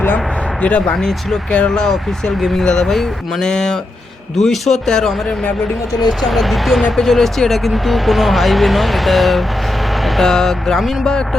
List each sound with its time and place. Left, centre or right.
0.9 s speech: centre
1.5 s speech: left
1.8 s speech: centre
6.1 s speech: centre